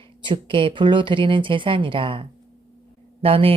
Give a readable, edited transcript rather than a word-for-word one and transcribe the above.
주께 불로 드리는 제사니라. 너는